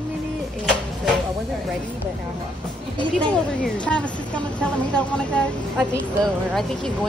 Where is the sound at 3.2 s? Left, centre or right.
Centre.